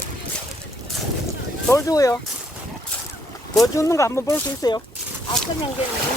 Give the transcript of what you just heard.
돌 주워요. 뭐 줍는 거 한번 볼 수 있어요? 아, 그냥.